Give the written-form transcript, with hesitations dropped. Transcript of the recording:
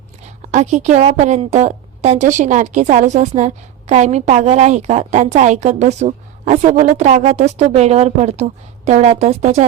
आणखी केव्हापर्यंत त्यांच्याशी नाटके चालूच असणार? काय मी पागल आहे का त्यांचं ऐकत बसू? असे बोलत रागातच तो बेडवर पडतो. तेवढ्यातच त्याच्या.